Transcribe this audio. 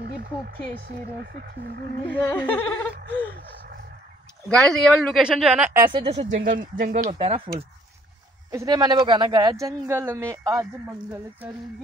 भूखे शेरों से खेलूंगी। गाइस ये वाली लोकेशन जो है ना, ऐसे जैसे जंगल जंगल होता है ना फुल, इसलिए मैंने वो गाना गाया, जंगल में आज मंगल करूंगी।